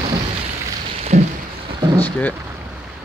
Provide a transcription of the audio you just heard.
Skate.